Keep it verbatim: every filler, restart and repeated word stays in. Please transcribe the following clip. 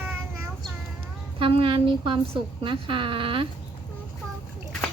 ทำงานมีความสุขนะคะ มีความสุข